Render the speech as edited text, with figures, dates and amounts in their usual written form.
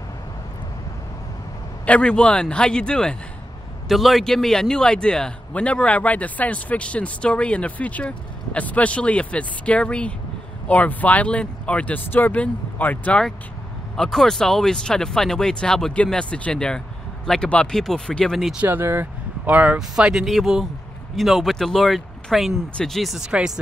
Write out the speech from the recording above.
Everyone, how you doing? The Lord gave me a new idea. Whenever I write a science fiction story in the future, especially if it's scary or violent or disturbing or dark, of course I always try to find a way to have a good message in there, like about people forgiving each other or fighting evil, with the Lord, praying to Jesus Christ.